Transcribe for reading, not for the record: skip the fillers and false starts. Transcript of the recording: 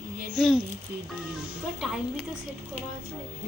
Time তো set করা আছে।